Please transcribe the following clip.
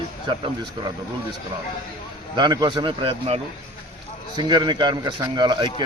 చట్టం తీసుకురావద్దు, రూల్ తీసుకురావద్దు. దానికోసమే ప్రయత్నాలు. సింగరేణి కార్మిక సంఘాల ఐక్య.